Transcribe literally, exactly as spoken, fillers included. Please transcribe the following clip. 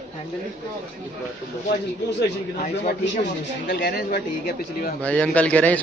Handle हाँ इस बार ठीक है मौसम। अंकल कह रहे हैं इस बार ठीक है, पिछली बार। भाई अंकल कह रहे हैं।